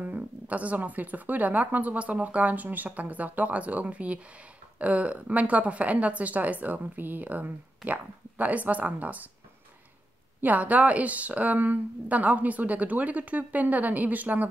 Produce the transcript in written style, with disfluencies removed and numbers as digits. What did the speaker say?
Das ist auch noch viel zu früh, da merkt man sowas doch noch gar nicht. Und ich habe dann gesagt, doch, also irgendwie, mein Körper verändert sich, da ist irgendwie, ja, da ist was anders. Ja, da ich dann auch nicht so der geduldige Typ bin, der dann ewig lange